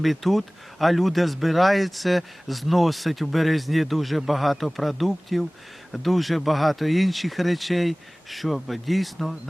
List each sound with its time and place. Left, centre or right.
0.0 s speech: centre